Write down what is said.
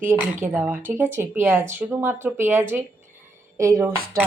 দিয়ে ঢেকে দেওয়া, ঠিক আছে? পেঁয়াজ, শুধুমাত্র পেঁয়াজে এই রোস্টটা।